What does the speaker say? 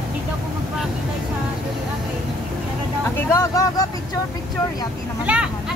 Hindi daw ko magpakilay sa diri kay sara daw. Okay, go, go, go. Picture, picture. Yati naman. Hala,